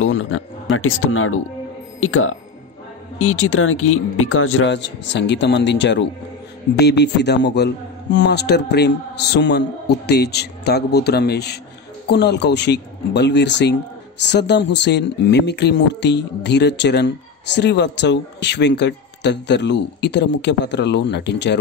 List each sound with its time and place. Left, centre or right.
0.0 s speech: left